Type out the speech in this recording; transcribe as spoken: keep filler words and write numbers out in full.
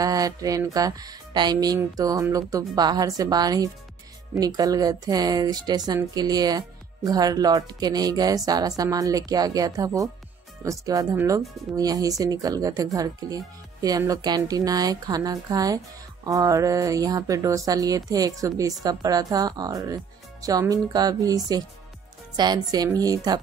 है ट्रेन का टाइमिंग, तो हम लोग तो बाहर से बाहर ही निकल गए थे स्टेशन के लिए, घर लौट के नहीं गए, सारा सामान लेके आ गया था वो। उसके बाद हम लोग यहीं से निकल गए थे घर के लिए। फिर हम लोग कैंटीन आए, खाना खाए और यहाँ पे डोसा लिए थे, एक सौ बीस का पड़ा था, और चाउमीन का भी से शायद सेम ही था।